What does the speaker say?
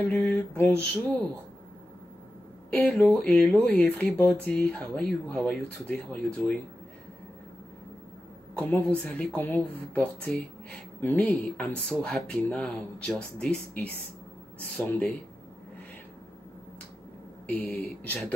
Salut, bonjour. Hello, hello everybody. How are you? How are you today? How are you doing? Comment vous allez? Comment vous vous portez? Me, I'm so happy now. Just this is Sunday. Et j'adore.